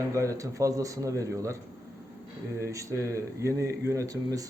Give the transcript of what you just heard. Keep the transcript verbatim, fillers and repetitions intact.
Gayretin fazlasını veriyorlar. Ee, işte yeni yönetimimiz.